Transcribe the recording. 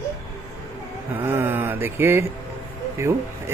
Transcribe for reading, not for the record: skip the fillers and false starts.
हाँ देखिए व्यू।